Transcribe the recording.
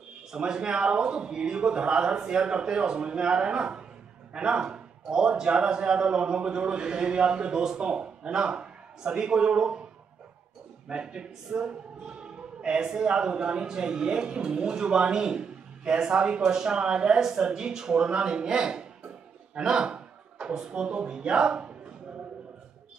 समझ में आ रहा हो तो वीडियो को धड़ाधड़ शेयर करते जाओ, समझ में आ रहा है ना, है ना। और ज़्यादा से ज़्यादा लोगों को जोड़ो, जितने भी आपके दोस्तों है ना, सभी को जोड़ो। मैट्रिक्स ऐसे याद हो जानी चाहिए कि मुंह जुबानी कैसा भी क्वेश्चन आ जाए सर जी छोड़ना नहीं है, है ना, उसको तो भैया।